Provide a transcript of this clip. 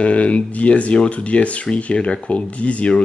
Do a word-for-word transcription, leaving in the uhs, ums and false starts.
And D S zero to D S three here, they're called D zero.